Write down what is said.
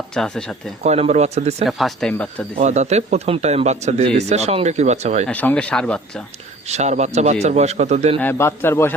বাচ্চা আছে সাথে। কয় নাম্বার বাচ্চা দিচ্ছে? এটা ফার্স্ট টাইম বাচ্চা দিছে। ও দাঁতে প্রথম টাইম বাচ্চা দিয়ে দিচ্ছে। সঙ্গে কি বাচ্চা ভাই? হ্যাঁ, সঙ্গে ষাঁড় বাচ্চা। ষাঁড় বাচ্চা। বাচ্চার বয়স কতদিন? হ্যাঁ, বাচ্চার বয়স।